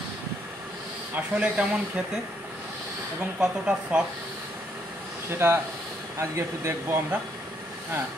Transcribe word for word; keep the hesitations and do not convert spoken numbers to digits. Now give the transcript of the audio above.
আসলে কেমন খেতে এবং কতটা সফট সেটা আজকে একটু দেখবো আমরা। হ্যাঁ।